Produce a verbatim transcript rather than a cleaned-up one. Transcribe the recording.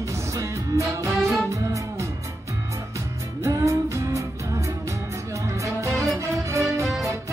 Sand. I want your love. Love, love, love, I want your love.